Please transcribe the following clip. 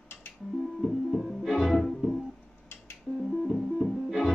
(no speech)